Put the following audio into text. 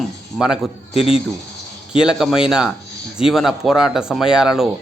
మనకు తెలీదు. కీలకమైన జీవన పోరాట సమయాలలో.